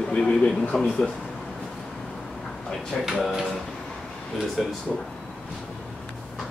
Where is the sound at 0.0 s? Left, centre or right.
Centre.